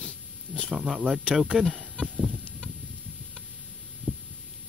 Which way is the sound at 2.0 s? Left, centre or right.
Centre.